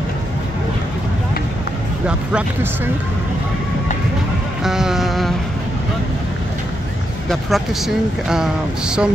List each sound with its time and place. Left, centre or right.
2.0 s speech: centre
4.6 s music: centre
7.2 s speech: centre